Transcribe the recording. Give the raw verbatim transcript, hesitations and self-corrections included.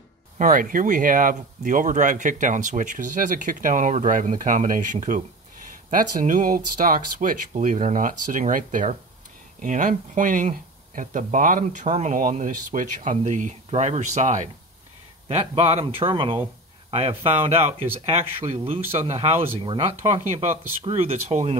All right, here we have the overdrive kickdown switch, because it has a kickdown overdrive in the combination coupe. That's a new old stock switch, believe it or not, sitting right there. And I'm pointing at the bottom terminal on the switch on the driver's side. That bottom terminal, I have found out, is actually loose on the housing. We're not talking about the screw that's holding the